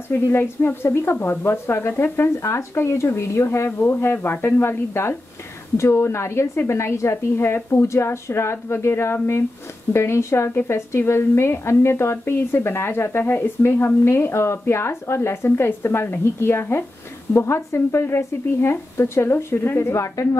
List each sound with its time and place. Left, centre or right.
0.1 s a woman's voice: left